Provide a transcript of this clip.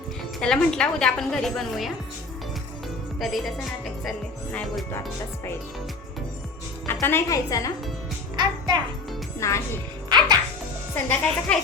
त्याला म्हटलं उद्या आपण घरी बनवूया, तरी त्याचं नाटक चालले, नाही बोलतो आत्ताच पाहिजे. आता नाही खायचा ना? आता. नाही. आता. संध्याकाळचा खायचा.